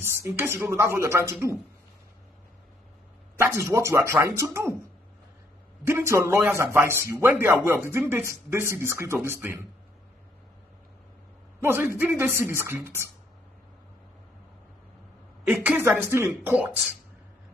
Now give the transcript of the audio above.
In case you don't know, that's what you're trying to do. That is what you are trying to do. Didn't your lawyers advise you when they are aware of it? Didn't they see the script of this thing? No, so didn't they see the script? A case that is still in court.